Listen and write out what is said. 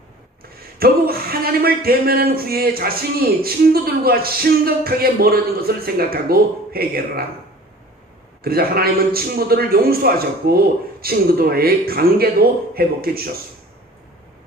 결국 하나님을 대면한 후에 자신이 친구들과 심각하게 멀어진 것을 생각하고 회개를 합니다. 그래서 하나님은 친구들을 용서하셨고 친구들과의 관계도 회복해 주셨습니다.